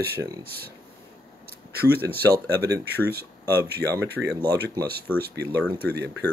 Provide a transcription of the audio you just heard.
Truth and self-evident truths of geometry and logic must first be learned through the empirical.